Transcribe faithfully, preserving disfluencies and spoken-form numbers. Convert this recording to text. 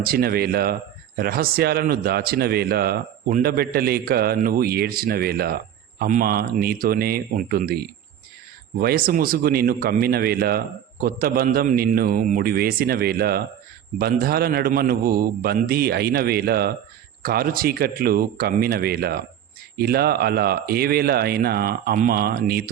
పంచిన వేళ, రహస్యాలను దాచిన వేళ, ఉండబెట్టలేక నువ్వు ఏడ్చిన వేళ అమ్మ నీతోనే ఉంటుంది. వయసు ముసుగు నిన్ను కమ్మిన వేళ, కొత్త బంధం నిన్ను ముడివేసిన వేళ, బంధాల నడుమ నువ్వు బందీ అయిన వేళ, కారు చీకట్లు కమ్మిన వేళ, ఇలా అలా ఏ వేళ అయినా అమ్మ నీతో.